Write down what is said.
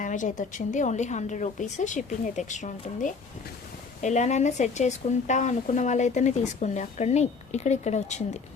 Damage అయితే వచ్చింది. Only 100 rupees, shipping అయితే ఎక్స్ట్రా ఉంటుంది. ఎలానైనా సెట్ చేసుకుంటా అనుకున్న వాళ్ళైతేనే తీసుకోండి. అక్కడనే ఇక్కడ వచ్చింది.